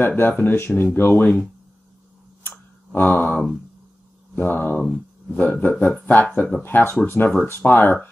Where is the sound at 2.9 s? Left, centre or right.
Left.